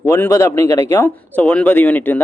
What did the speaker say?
9 அப்படின்னு கிடைக்கும். So 9 unit.